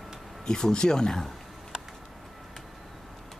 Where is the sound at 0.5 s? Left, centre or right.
Centre.